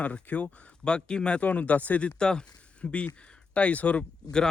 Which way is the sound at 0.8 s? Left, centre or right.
Centre.